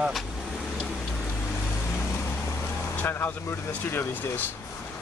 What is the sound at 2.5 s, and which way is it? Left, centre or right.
Vehicle, left.